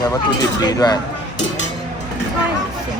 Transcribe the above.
ช้วัตถุดิบดีด้วย ใช่